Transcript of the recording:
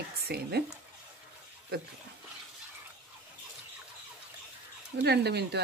Mix ചെയ്ത് വെക്കുക. ഒരു 2 മിനിറ്റ്.